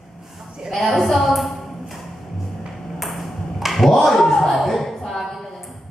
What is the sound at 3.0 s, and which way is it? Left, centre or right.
Ping, centre.